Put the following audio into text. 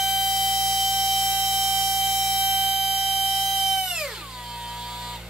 (no speech)